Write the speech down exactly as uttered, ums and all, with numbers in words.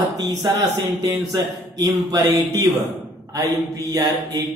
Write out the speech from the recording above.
तीसरा sentence imperative, I M P R A.